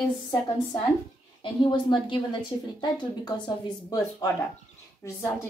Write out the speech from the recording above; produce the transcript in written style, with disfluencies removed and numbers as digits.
His second son, and he was not given the chiefly title because of his birth order, resulted.